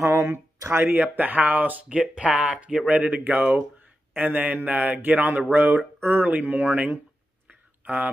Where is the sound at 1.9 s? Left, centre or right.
Right.